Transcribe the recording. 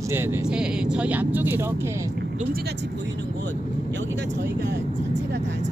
네네. 저희 앞쪽에 이렇게 농지같이 보이는 곳, 여기가 저희가 전체가 다.